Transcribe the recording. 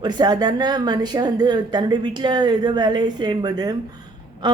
ஒரு சாதாரண மனுஷன் வந்து தன்னுடைய வீட்டில் ஏதோ வேலையை செய்யும்போது.